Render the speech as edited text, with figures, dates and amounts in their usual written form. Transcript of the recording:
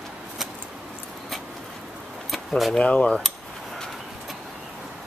Right now our